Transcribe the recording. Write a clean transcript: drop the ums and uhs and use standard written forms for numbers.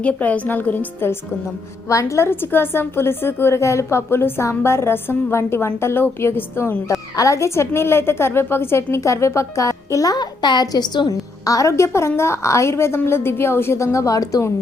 ప్రయోజనాల గురించి తెలుసుకుందాం. వంటల రుచి కోసం పులుసు, కూరగాయలు, పప్పులు, సాంబార్, రసం వంటి వంటల్లో ఉపయోగిస్తూ ఉంటాం. అలాగే చట్నీలు అయితే కరివేపాకు చట్నీ, కరివేపాకు ఇలా తయారు చేస్తూ ఉంటాం. ఆరోగ్యపరంగా ఆయుర్వేదంలో దివ్య ఔషధంగా వాడుతూ ఉంటాం.